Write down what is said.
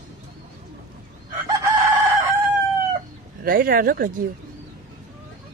Rễ ra rất là nhiều.